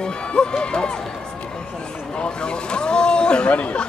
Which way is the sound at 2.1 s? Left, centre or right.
Left.